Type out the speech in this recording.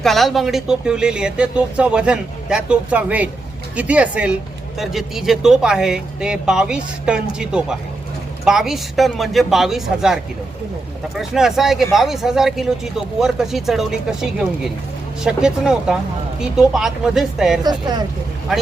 कलाल बांगडी तोप ठेवलेली आहे. ते तोपचं वजन, त्या तोपचा वेट किती असेल? तर जे तोप आहे ते 22 टनची तोप आहे. 22 टन म्हणजे 22,000 किलो. आता प्रश्न असा आहे की 22,000 किलोची तोप वर कशी चढवली, कशी घेऊन गेली? शक्यच नव्हता. ती तोप आतमध्येच तयार झाली. आणि.